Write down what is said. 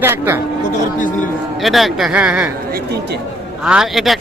এটা একটা। কত করে পিস নিল? এটা একটা, হ্যাঁ হ্যাঁ। এই তিনটে। আর এটা।